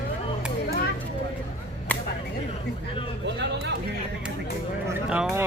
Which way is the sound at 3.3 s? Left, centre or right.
Right.